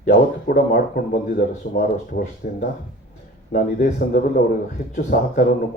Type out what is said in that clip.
ಯಾವತ್ತೂ ಕೂಡ ಮಾಡ್ಕೊಂಡು ಬಂದಿದ್ದಾರೆ ಸುಮಾರು ಅಷ್ಟು ವರ್ಷದಿಂದ. ನಾನು ಇದೇ ಸಂದರ್ಭದಲ್ಲಿ ಅವರು ಹೆಚ್ಚು ಸಹಕಾರವನ್ನು.